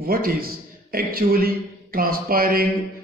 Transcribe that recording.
What is actually transpiring.